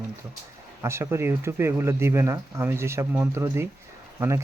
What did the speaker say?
মন্ত্র। আশা করি ইউটিউবে এগুলো দিবে না। আমি যেসব মন্ত্র দিই অনেক।